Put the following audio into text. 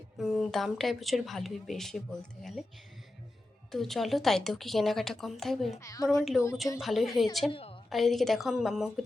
দামটা এবছর ভালোই বেশি বলতে গেলে। তো চলো, তাইতেও কি কেনাকাটা কম থাকবে? মোটামুটি লোকজন ভালোই হয়েছে। আর এদিকে দেখো আমি মাম্মাকে।